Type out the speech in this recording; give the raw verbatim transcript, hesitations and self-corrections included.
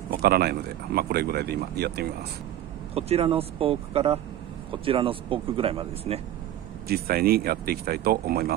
わからないので、まあ、これぐらいで今やってみます。こちらのスポークからこちらのスポークぐらいまでですね、実際にやっていきたいと思います。